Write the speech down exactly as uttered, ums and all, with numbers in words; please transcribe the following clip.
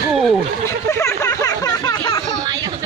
Uh.